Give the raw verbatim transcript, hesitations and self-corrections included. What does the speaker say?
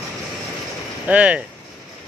Ê.